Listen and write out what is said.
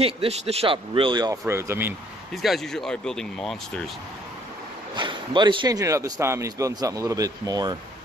This shop really off-roads. I mean, these guys usually are building monsters. But he's changing it up this time, and he's building something a little bit more.